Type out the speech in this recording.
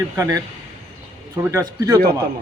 খানের ছবিটা প্রিয়তমা।